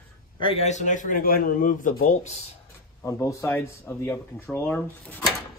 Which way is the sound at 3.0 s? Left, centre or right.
Centre.